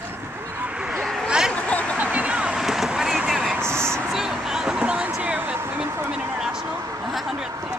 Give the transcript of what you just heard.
What? What are you doing? So I'm a volunteer with Women for Women International on the 100th.